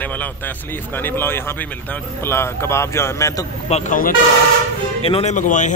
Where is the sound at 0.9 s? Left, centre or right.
Centre.